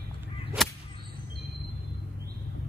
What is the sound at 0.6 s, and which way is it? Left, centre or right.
Whip, centre.